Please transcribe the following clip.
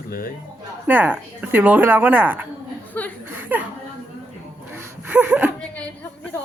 เลย เนี่ย10 โลที่แล้วก็เนี่ย ทำยังไงทำให้